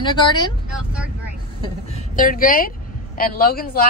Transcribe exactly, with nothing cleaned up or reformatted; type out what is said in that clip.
Kindergarten? No, third grade. Third grade. And Logan's last.